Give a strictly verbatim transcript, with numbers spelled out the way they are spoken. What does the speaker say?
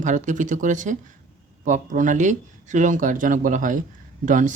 ভারতকে পৃথক করেছে। প্রণালী শ্রীলঙ্কার জনক বলা হয় ডন।